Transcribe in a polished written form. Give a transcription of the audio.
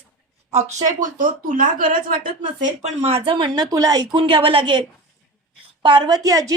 अक्षय बोलतो, तुला गरज वाटत नसेल पण माझं म्हणणं तुला ऐकून घ्यावं लागेल. पार्वती आजी.